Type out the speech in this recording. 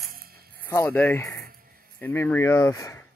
Holiday in memory of